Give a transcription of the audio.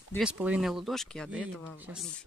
2,5 ладошки, а до этого сейчас.